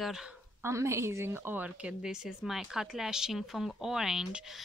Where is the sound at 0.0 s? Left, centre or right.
Centre.